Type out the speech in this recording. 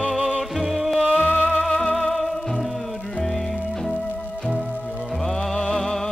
Too old to dream your love.